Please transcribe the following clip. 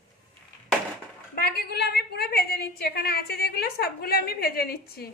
বাকিগুলো আমি পুরো ভেজে নিচ্ছি, এখানে আছে যেগুলো সবগুলো আমি ভেজে নিচ্ছি।